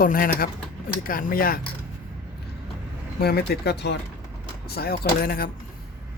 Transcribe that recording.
ต้นให้นะครับวิธีการไม่ยาก เมื่อไม่ติดก็ถอด สายออกกันเลยนะครับ